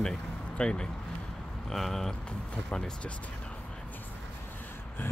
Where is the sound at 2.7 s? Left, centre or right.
Centre.